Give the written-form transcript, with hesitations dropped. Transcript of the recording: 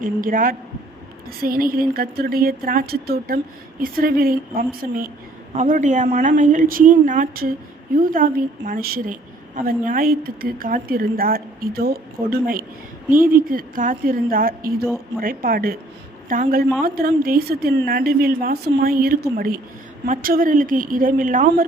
என்கிறார். சேனைகளின் கர்த்தருடைய திராட்சைத் தோட்டம் இஸ்ரவேலின் வம்சமே, அவருடைய மனமகிழ்ச்சியின் நாற்று யூதாவின் மனுஷரே. அவர் நியாயத்துக்கு காத்திருந்தார், இதோ கொடுமை; நீதிக்கு காத்திருந்தார், இதோ முறைப்பாடு. தாங்கள் மாத்திரம் தேசத்தின் நடுவில் வாசமாய் இருக்கும்படி மற்றவர்களுக்கு இடமில்லாமற்.